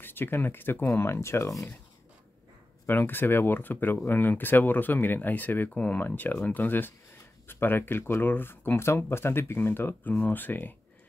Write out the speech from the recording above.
Si checan, aquí está como manchado, miren. Pero aunque se vea borroso, pero aunque sea borroso, miren, ahí se ve como manchado. Entonces, pues para que el color, como está bastante pigmentado, pues no se